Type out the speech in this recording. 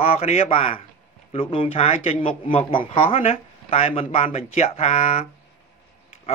អស់គ្នាបាទ លោកដួងឆាយចេញមុខមកបង្ហោះណា តែមិនបានបញ្ជាក់ថា